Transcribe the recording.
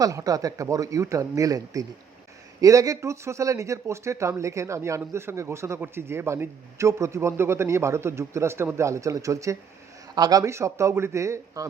হঠাৎ একটা বড় ইউটার্ন নিলেন তিনি। এর আগে ট্রুথ সোশ্যালে নিজের পোস্টে ট্রাম্প লেখেন, আমি আনন্দের সঙ্গে ঘোষণা করছি যে বাণিজ্য প্রতিবন্ধকতা নিয়ে ভারত ও যুক্তরাষ্ট্রের মধ্যে আলোচনা চলছে। আগামী সপ্তাহগুলিতে।